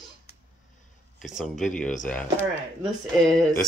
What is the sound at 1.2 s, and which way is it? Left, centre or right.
Speech, centre.